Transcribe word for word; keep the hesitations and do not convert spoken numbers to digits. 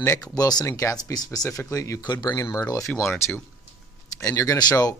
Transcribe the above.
Nick, Wilson, and Gatsby specifically. You could bring in Myrtle if you wanted to. And you're gonna show